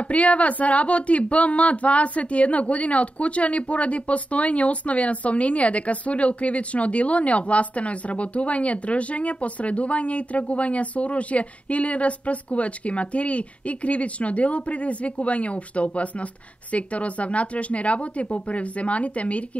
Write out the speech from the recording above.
Пријава за работи БМ, 21 година, од Кочани, поради постоење основи на сомнение дека сторил кривично дело неовластено изработување, држење, посредување и тргување со оружје или распрскувачки материи и кривично дело предизвикување општа опасност. Секторот за внатрешни работи по превземаните мерки.